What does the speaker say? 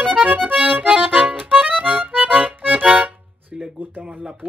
Si les gusta más la